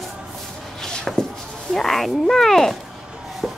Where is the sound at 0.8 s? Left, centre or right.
Centre.